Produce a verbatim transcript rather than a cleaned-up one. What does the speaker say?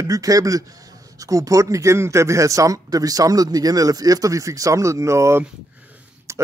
Ny kabel skulle på den igen, da vi havde sam- da vi samlede den igen, eller efter vi fik samlet den, og.